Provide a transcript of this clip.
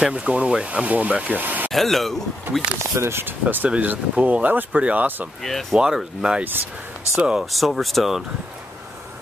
Camera's going away. I'm going back in. Hello. We just finished festivities at the pool. That was pretty awesome. Yes. Water was nice. So, Silverstone.